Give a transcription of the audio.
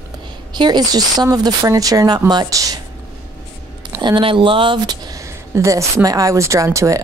Here is just some of the furniture, not much. And then I loved this. My eye was drawn to it.